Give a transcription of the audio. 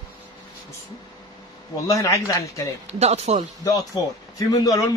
بصوا والله أنا عاجز عن الكلام. ده أطفال. ده أطفال، في منه ألوان.